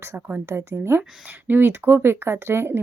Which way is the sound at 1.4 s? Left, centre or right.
Right.